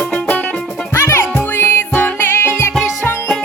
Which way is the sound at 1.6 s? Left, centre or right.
Left.